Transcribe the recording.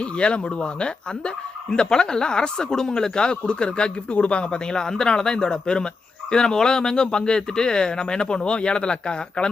ஏலம் விடுவாங்க. இந்த பழங்கள்லாம் அரச குடும்பங்களுக்காக கொடுக்கறதுக்காக கிஃப்ட் கொடுப்பாங்க பார்த்தீங்களா? அதனால தான் இதோட பெருமை. இதை நம்ம உலகமெங்கும் பங்கேற்றுட்டு நம்ம என்ன பண்ணுவோம், ஏலத்தில் கலந்து.